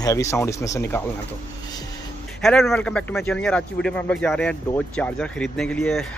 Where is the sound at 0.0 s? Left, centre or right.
Centre.